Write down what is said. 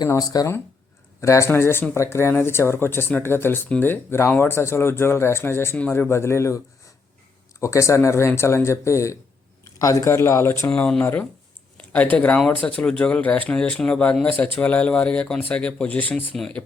నమస్కారం. రేషనలైజేషన్ ప్రక్రియ అనేది చివరికి వచ్చేసినట్టుగా తెలుస్తుంది. గ్రామ వార్డు సచివాలయ ఉద్యోగుల రేషనలైజేషన్ మరియు బదిలీలు ఒకేసారి నిర్వహించాలని చెప్పి అధికారులు ఆలోచనలో ఉన్నారు. అయితే గ్రామ వార్డు సచివాలయ ఉద్యోగుల రేషనలైజేషన్లో భాగంగా సచివాలయాల వారీగా కొనసాగే పొజిషన్స్ను